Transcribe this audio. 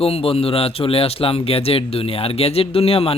বন্ধুরা, চলে আসলাম গ্যাজেট দুনিয়া। আর গ্যাজেট দুনিয়া মানে